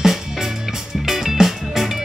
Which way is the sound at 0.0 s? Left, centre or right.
Centre.